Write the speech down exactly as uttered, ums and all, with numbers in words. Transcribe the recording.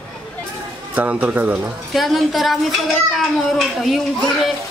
त्यानंतर काय झालं? त्यानंतर आम्ही सगळे कामावर होतो, येऊन घरी.